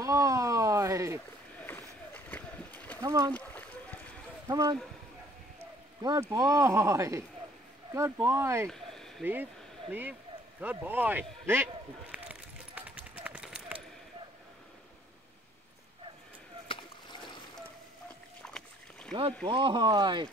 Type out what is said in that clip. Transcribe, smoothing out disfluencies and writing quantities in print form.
Boy. Come on. Come on. Good boy. Good boy. Leave. Leave. Good boy. Leave. Good boy.